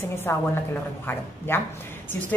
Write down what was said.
En esa agua en la que lo remojaron, ¿ya? Si ustedes